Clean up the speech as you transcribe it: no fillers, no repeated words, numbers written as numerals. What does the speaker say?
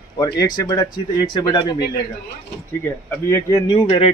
और एक से बड़ा चाहिए तो एक से बड़ा भी मिलेगा, ठीक है। अभी एक ये न्यू वेराइटी।